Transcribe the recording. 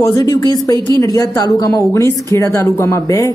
Positive case પૈકી નડિયાદ તાલુકામાં 19, ખેડા તાલુકામાં 2.